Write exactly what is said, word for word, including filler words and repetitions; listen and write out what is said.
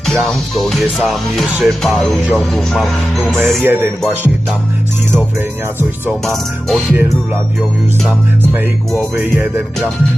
Gram w to nie sam, jeszcze paru ziomków mam. Numer jeden właśnie tam, schizofrenia, coś, co mam. Od wielu lat ją już znam, z mej głowy jeden gram.